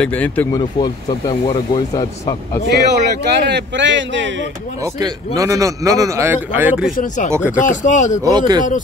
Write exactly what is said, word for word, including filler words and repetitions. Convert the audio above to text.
The intake manifold, sometimes water go inside, suck. Tío, el carro prende. Okay. No, no, no, no, no, no. I, I agree. Push it inside. The Okay. car started. The Okay. car.